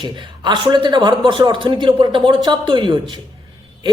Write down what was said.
আসলে তো এটা ভারতবর্ষের অর্থনীতির ওপর একটা বড় চাপ তৈরি হচ্ছে।